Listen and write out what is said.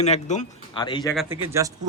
একদম। আর এই জায়গা থেকে জাস্ট পুরো।